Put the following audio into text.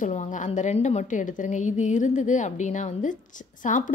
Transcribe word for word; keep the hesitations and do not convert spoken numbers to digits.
சொல்லுவாங்க. அந்த ரெண்டை மட்டும் எடுத்துருங்க. இது இருந்தது அப்படின்னா வந்து சாப்பிட.